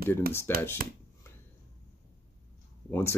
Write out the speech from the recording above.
Did in the stat sheet. Once